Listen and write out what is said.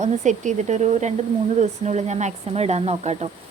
ഒന്ന് സെറ്റ് ചെയ്തിട്ട് ഒരു 2-3 ദിവസത്തിനുള്ളിൽ ഞാൻ മാക്സിമം ഇടാൻ നോക്കാം കേട്ടോ.